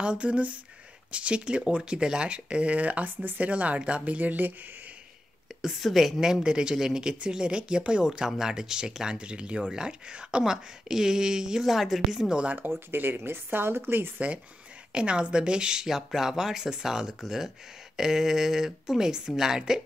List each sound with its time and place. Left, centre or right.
0.0 s speech: right
5.6 s a woman's voice: centre
6.4 s speech: right
11.6 s speech: centre
12.9 s speech: right
13.5 s speech: right
14.9 s speech: right